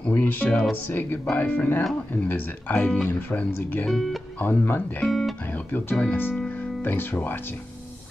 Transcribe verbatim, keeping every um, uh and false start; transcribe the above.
We shall say goodbye for now and visit Ivy and Friends again on Monday. I hope you'll join us. Thanks for watching.